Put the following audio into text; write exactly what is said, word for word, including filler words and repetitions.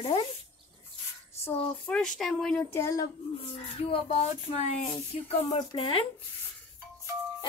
So first I'm going to tell you about my cucumber plant.